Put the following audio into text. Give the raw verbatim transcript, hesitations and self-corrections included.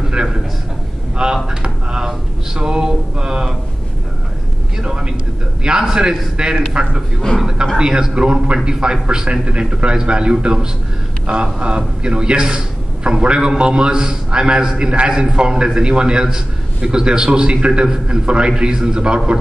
Reverence. Uh, uh, so, uh, you know, I mean, the, the answer is there in front of you. I mean, the company has grown twenty-five percent in enterprise value terms. Uh, uh, you know, yes, from whatever murmurs, I'm as, in, as informed as anyone else, because they are so secretive and for right reasons about what